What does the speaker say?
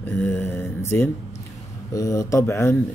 زين، طبعا.